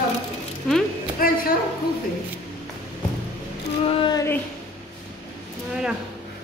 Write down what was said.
Allez. Voilà.